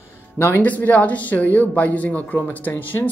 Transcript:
Now in this video, I'll just show you by using a Chrome extension.